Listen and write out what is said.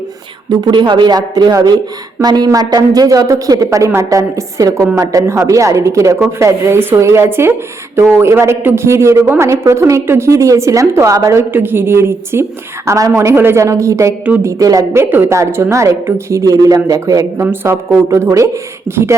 দুপুরে হবে, রাত্রে হবে, মানে মাটন যে যত খেতে পারে মাটন সেরকম মাটন হবে। আর এদিকে দেখো ফ্রাইড রাইস হয়ে গেছে। তো এবার একটু ঘি দিয়ে দেবো, মানে প্রথমে একটু ঘি দিয়েছিলাম, তো আবারও একটু ঘি দিয়ে দিচ্ছি। আমার মনে হলো যেন ঘিটা একটু দিতে লাগবে, তো তার জন্য আর একটু ঘি দিয়ে দিলাম। দেখো একদম সব কৌটো ধরে ঘিটা।